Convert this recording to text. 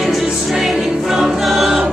Straining from the